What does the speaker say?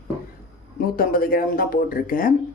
150 gram தான் போட்டிருக்கேன்.